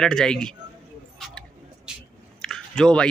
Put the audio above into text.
जाएगी। जो भाई।